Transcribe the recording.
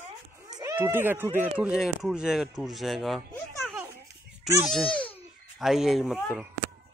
टूटेगा टूटेगा, टूट जाएगा टूट जाएगा टूट जाएगा, टूट जाए। आई आई मत करो।